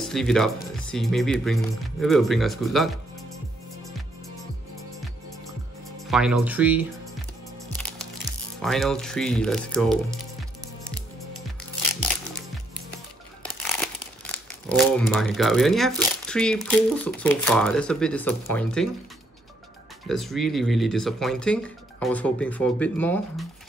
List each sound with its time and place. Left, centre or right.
0.0 s speech: centre
3.8 s music: centre
5.9 s speech: centre
7.7 s music: centre
8.5 s speech: centre
13.6 s crumpling: centre
15.3 s speech: centre
20.1 s speech: centre